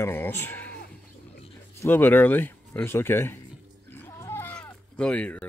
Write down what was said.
Animals. A little bit early, but it's okay. They'll eat early.